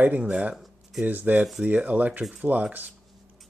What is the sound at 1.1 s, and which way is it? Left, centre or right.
Speech, right.